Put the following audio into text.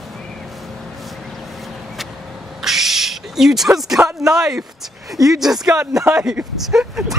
You just got knifed! You just got knifed!